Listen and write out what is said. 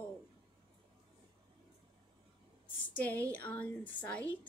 Stay on site.